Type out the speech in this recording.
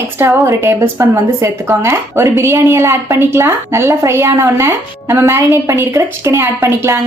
எக்ஸ்ட்ராவா ஒரு table spoon வந்து சேர்த்துக்கோங்க. ஒரு பிரியாணி எல்லாம் ஆட் பண்ணிக்கலாம். நல்லா ஃப்ரை ஆன உடனே நம்ம மேரினேட் பண்ணிருக்கிற சிக்கனை ஆட் பண்ணிக்கலாங்க.